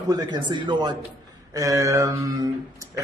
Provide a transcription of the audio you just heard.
They can say, you know what,